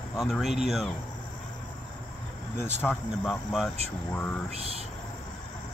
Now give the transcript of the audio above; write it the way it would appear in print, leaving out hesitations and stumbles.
On the radio that's talking about much worse.